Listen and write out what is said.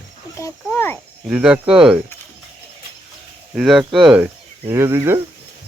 দিদা কই? দিদা কই? দিদা কই? দিদা দিদা।